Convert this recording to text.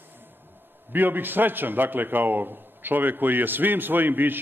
Bio bih srećan, dakle, kao čovjek koji je svim svojim bićem